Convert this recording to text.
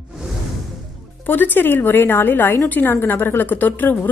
புதுச்சேரியில் ஒரே நாளில் 504 நபர்களுக்கு தொற்று.